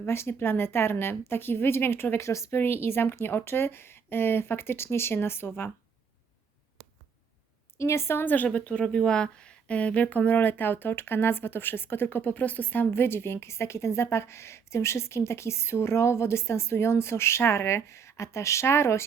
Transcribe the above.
Właśnie planetarny. Taki wydźwięk człowiek rozpyli i zamknie oczy, faktycznie się nasuwa. I nie sądzę, żeby tu robiła wielką rolę ta otoczka, nazwa, to wszystko, tylko po prostu sam wydźwięk. Jest taki ten zapach w tym wszystkim taki surowo, dystansująco szary, a ta szarość.